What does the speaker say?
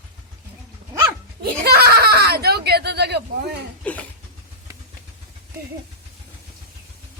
જો કહેતો હતો કે ભણે.